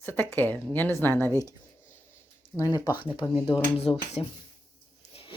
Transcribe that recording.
Це таке, я не знаю навіть. Ну і не пахне помідором зовсім.